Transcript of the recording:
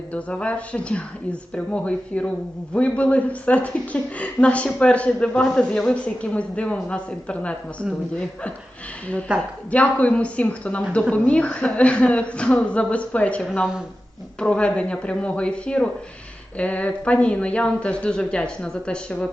До завершення із прямого ефіру вибили все-таки наші перші дебати. З'явився якимось дивом у нас інтернет на студії. Ну так. Дякуємо всім, хто нам допоміг, хто забезпечив нам проведення прямого ефіру. Пані Інно, я вам теж дуже вдячна за те, що ви